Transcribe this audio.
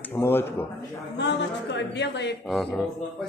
Молочко. Молочко белое. Ага.